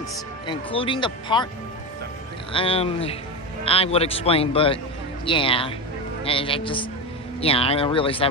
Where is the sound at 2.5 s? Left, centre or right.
Centre.